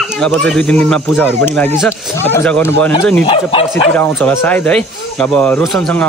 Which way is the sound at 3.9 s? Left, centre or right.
Centre.